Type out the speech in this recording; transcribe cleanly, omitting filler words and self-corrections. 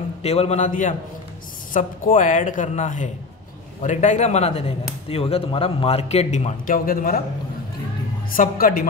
Table बना दिया, सबको ऐड करना है और एक डायग्राम बना देने का। तो ये हो गया तुम्हारा मार्केट डिमांड। क्या हो गया तुम्हारा? सबका डिमांड।